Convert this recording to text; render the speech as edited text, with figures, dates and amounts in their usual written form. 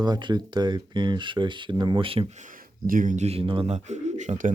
2, 3, 4, 5, 6, 7, 8, 9, 10, nowa nasza antena.